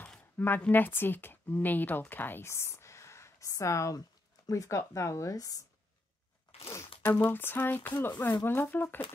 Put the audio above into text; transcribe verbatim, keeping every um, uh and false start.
Magnetic needle case. So we've got those, and we'll take a look. Well, we'll have a look at